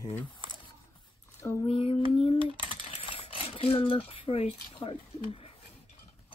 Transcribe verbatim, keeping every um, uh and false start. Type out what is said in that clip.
Oh, we, we need like, I'm gonna look for his partner.